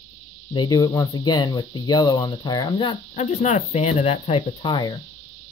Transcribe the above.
They do it once again with the yellow on the tire. I'm just not a fan of that type of tire.